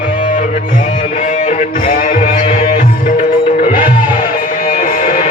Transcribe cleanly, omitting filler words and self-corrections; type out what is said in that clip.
Vitthal Vitthal.